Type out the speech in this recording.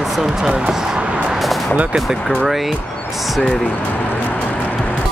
Sometimes. Look at the great city.